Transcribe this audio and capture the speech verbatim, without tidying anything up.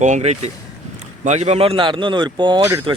Concrete. ബാക്കി ഇപ്പോൾ നമ്മളവിടെ നടന്നു വന്ന് ഒരുപാട് എടുത്തു.